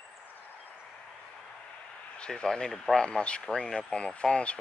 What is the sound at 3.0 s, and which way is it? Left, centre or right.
Speech, left.